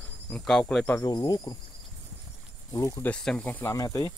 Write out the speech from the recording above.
Um cálculo aí para ver o lucro. O lucro desse semi-confinamento aí.